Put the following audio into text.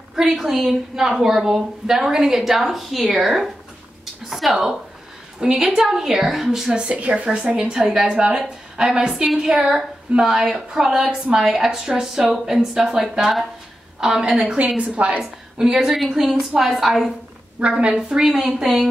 Pretty clean, not horrible. Then we're gonna get down here. So when you get down here, I'm just gonna sit here for a second and tell you guys about it. I have my skincare, my products, my extra soap and stuff like that, and then cleaning supplies. When you guys are getting cleaning supplies, I recommend three main things.